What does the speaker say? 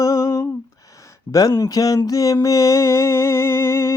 Ben kendimi.